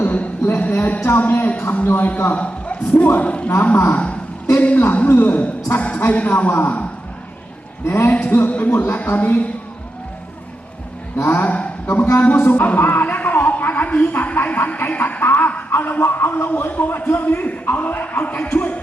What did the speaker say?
และแล้วเจ้าแม่คำยอยก็พวดน้ำมาเต็มหลังเรือชัดชัยนาวา แดงเถือกไปหมดแล้วตอนนี้ นะกรรมการผู้ทรง มาแล้วก็ออกมาทันทีทันใดทันใจทันตา เอาละวะเอาละเว้ยบอกว่าเชือกนี้เอาละเว้ยเอาใจช่วย